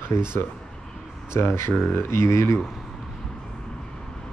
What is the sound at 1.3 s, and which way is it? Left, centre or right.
Speech, left.